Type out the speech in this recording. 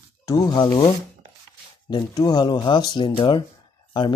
Two hollow, then two hollow half cylinder are